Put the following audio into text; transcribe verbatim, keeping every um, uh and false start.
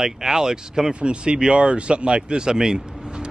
Like Alex coming from C B R or something like this, I mean,